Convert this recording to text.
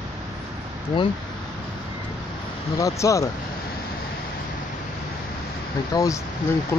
Bun. De la țară. În